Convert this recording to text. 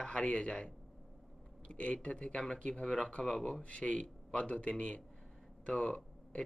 হারিয়ে যায়। এইটা থেকে আমরা কিভাবে রক্ষা পাবো সেই পদ্ধতি নিয়ে। তো।